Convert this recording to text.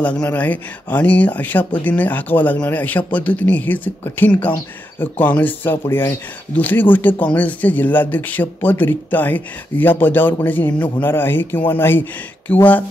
लागणार आहे आणि अशा पद्धतीने हाकावा लागणार आहे. अशा पद्धतीने हेच कठीण काम काँग्रेसचा पुढे आहे. दुसरी गोष्ट, काँग्रेसचे जिल्हाध्यक्ष पद रिक्त आहे. या पदावर कोणाची नेमणूक होणार आहे किंवा नाही, किंवा.